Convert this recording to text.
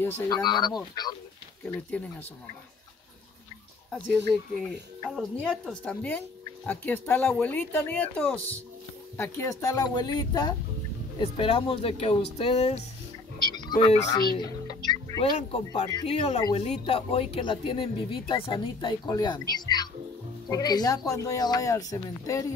Ese gran amor que le tienen a su mamá. Así es de que a los nietos también, aquí está la abuelita, nietos, aquí está la abuelita. Esperamos de que ustedes pues puedan compartir a la abuelita hoy que la tienen vivita, sanita y coleando. Porque ya cuando ella vaya al cementerio,